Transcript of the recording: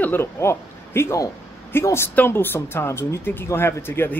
A little off. He gonna stumble sometimes when you think he gonna have it together.